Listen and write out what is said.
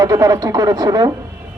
আগে তারা কি করেছিল?